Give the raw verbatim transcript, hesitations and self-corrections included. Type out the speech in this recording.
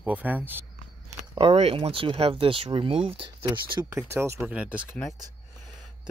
Both hands. All right, and once you have this removed, there's two pigtails we're gonna disconnect.